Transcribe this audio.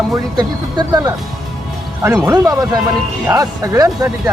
आंबोळी कशी सत्तेत जाणार? आणि म्हणून बाबासाहेबांनी ह्या सगळ्यांसाठी त्या.